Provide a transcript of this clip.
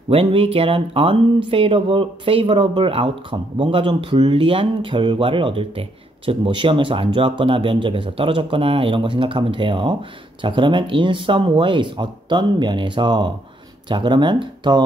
When we get an unfavorable outcome, 뭔가 좀 불리한 결과를 얻을 때, 즉 뭐 시험에서 안 좋았거나 면접에서 떨어졌거나 이런 거 생각하면 돼요. 자, 그러면 in some ways, 어떤 면에서. 자, 그러면 the